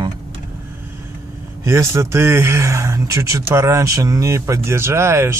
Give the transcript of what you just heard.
Если ты чуть-чуть пораньше не подъезжаешь,